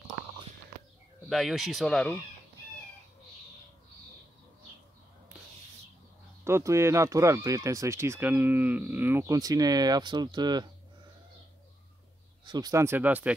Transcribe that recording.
Da, eu și solarul. Totul e natural, prieteni, să știți că nu conține absolut substanțe de-astea.